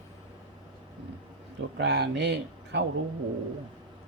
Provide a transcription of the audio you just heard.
ตัวกลางนี่เข้ารูหู